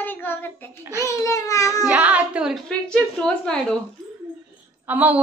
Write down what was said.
ಹೋಗುತ್ತೆ. ಯಾ ಅತ್ತೆ, fridge close ಮಾಡು ಅಮ್ಮ.